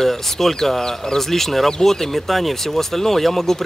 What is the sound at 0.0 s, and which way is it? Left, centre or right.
Speech, centre.